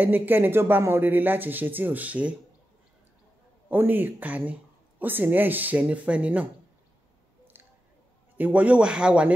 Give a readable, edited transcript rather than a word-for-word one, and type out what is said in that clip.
Ẹnikẹ́ni tó bá mọ rere láti ṣe tí ò ṣe é, ó ní ìkà ni, ó sì ní ẹ̀ṣẹ̀ ní fẹ́ni náà. Ìwọ yóò wà.